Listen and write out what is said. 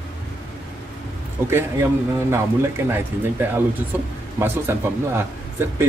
Ok, anh em nào muốn lấy cái này thì nhanh tay alo cho shop. Mã số sản phẩm là ZP.